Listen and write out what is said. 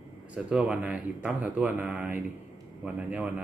Satu warna hitam, satu warna ini, warnanya warna.